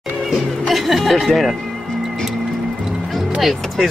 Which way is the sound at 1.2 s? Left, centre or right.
Centre.